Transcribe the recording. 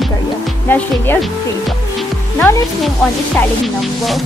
Career. That's really a great option. Now let's move on to styling number